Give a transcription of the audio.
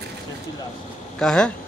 का है?